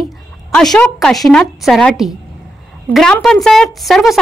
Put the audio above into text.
अशोक काशीनाथ चराटी, ग्रामपंचायत सर्व.